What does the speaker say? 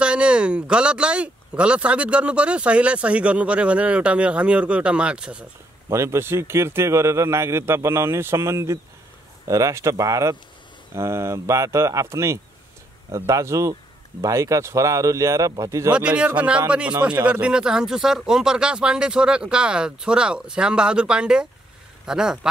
चाहिने गलतलाई गलत साबित गर्नु पर्यो, सहीलाई सही गर्नु पर्यो भनेर एउटा हामीहरूको एउटा माग छ सर। भनेपछि कृत्य गरेर नागरिकता बनाउने सम्बन्धित राष्ट्र भारत बाट आफ्नै दाजु भाइका छोराहरू ल्याएर भतिजाहरूलाई म तिनीहरूको नाम पनि स्पष्ट गरिदिन चाहन्छु सर। ओम प्रकाश पाण्डे छोराका छोरा श्याम बहादुर पाण्डे हैन।